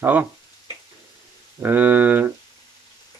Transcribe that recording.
Ja da.